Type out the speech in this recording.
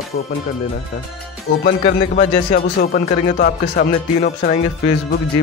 आपको ओपन कर लेना है। ओपन करने के बाद जैसे आप उसे ओपन करेंगे तो आपके सामने तीन ऑप्शन आएंगे, फेसबुक,